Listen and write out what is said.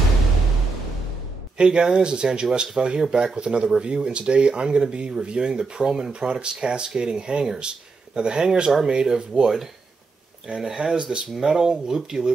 Hey guys, it's Andrew Esquivel here, back with another review, and today I'm going to be reviewing the Proman Products Cascading Hangers. Now the hangers are made of wood, and it has this metal loop-de-loop.